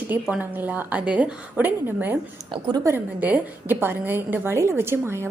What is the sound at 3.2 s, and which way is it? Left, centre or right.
A woman's voice, right.